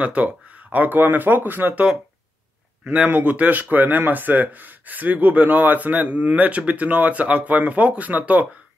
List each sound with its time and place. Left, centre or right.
0.0 s speech: right
3.1 s speech: right